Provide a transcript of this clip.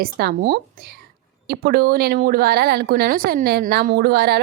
చేస్తాము. ఇప్పుడు నేను 3 వారాలు అనుకున్నాను. సో నేను నా 3 వారాలు.